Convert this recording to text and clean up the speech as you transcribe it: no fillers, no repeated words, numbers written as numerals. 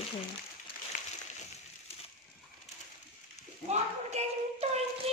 Aku.